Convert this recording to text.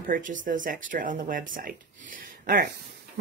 Purchase those extra on the website. All right.